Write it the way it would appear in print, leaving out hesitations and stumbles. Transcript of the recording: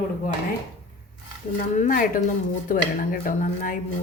കൊടുക്കുവാണേ. ഇത് നന്നായിട്ടൊന്ന് മൂത്ത് വരണം കേട്ടോ. നന്നായി.